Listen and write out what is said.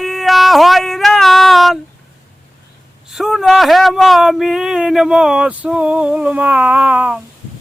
হইয়া হয়রান, শুনো হে মমিন মুসলমান।